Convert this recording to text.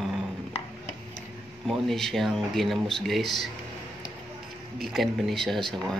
Mao ni siyang ginamos, guys. Gikan pa ni siya sa kuan.